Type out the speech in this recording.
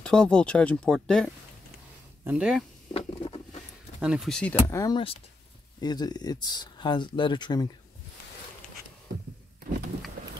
12 volt charging port there and there. And if we see the armrest, it has leather trimming.